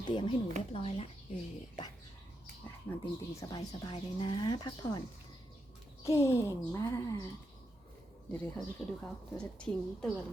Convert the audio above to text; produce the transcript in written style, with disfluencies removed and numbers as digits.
เตียงให้หนูเรียบร้อยละเออไป ไปนอนติงๆสบายๆเลยนะ พักผ่อน เก่งมาก เดี๋ยวเขาดูเขาจะทิ้งตัวลง